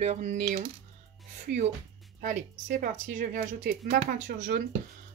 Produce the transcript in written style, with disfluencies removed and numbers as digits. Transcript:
Néon fluo. Allez, c'est parti, je viens ajouter ma peinture jaune.